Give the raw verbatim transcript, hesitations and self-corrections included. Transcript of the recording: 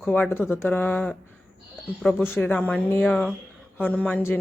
वाटत होतं. तर प्रभू श्रीरामांनी हनुमानजी.